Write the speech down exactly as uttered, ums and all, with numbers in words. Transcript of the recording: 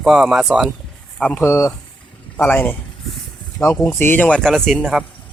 ก็มาสอนอำเภอ อะไรนี่ หนองกรุงศรีจังหวัดกาฬสินธุ์นะครับ